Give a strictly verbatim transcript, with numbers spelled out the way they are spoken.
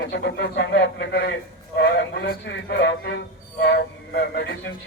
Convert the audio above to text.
त्याच्याबद्दल सांगा. आपल्याकडे अँब्युलन्स इथे राहतील, मेडिसिनची.